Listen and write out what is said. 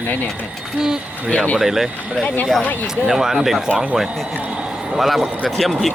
ไหนเนี่ย เนี่ยบ่ได้เลย แค่นี้เขามาอีกเด้อ ยังหวานเด่นของห่วย มาลาบักกระเทียมพริก